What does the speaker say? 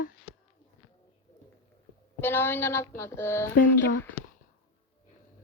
Beni oyundan atmadı. Beni de at.